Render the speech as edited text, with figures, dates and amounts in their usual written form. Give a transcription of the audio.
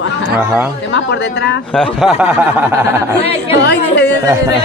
Ajá. Más por detrás. Ay, dije.